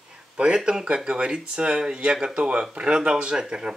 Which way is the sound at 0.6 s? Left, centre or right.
Centre.